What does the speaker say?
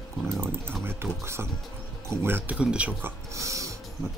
このようにアメトークさん、今後やっていくんでしょうか。また。